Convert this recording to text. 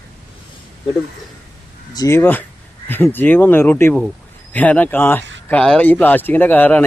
എന്നിട്ട് ജീവൻ നെറുട്ടി പോകും. കാരണം കയർ, ഈ പ്ലാസ്റ്റിക്കിന്റെ കയറാണ്.